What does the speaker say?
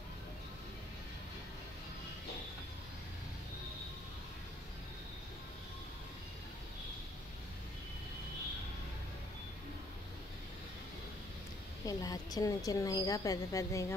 ఇలా చిన్న చిన్నవిగా పెద్ద పెద్దవిగా.